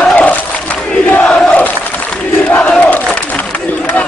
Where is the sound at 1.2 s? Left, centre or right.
Centre.